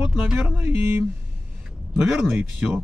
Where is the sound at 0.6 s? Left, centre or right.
Right.